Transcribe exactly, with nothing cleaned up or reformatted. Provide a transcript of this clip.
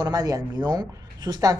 Forma de almidón, sustancia.